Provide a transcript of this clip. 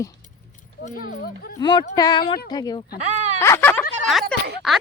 मोठा मोठा घेऊ. आता.